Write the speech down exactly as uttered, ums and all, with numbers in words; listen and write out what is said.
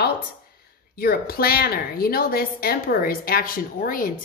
You're a planner. You know, this Emperor is action oriented.